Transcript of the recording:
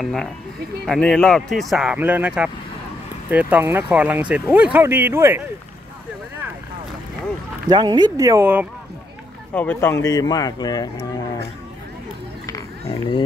นะ อันนี้รอบที่3แล้วนะครับ เปตองนครรังสิตอุ้ยเข้าดีด้วย ยังนิดเดียวครับ เข้าไปตองดีมากเลย อันนี้